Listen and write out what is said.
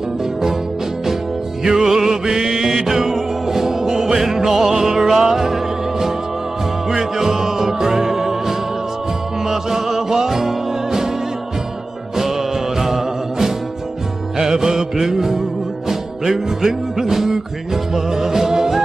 You'll be doing all right with your Christmas white, but I have a blue, blue, blue, blue Christmas.